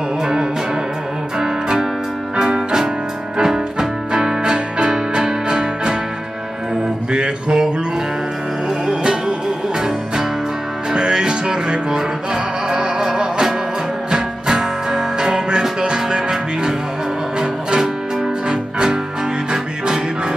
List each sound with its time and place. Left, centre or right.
0.2 s music: centre
7.1 s mantra: right
8.8 s music: centre
10.9 s music: right